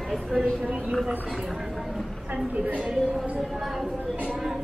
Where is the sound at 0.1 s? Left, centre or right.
Centre.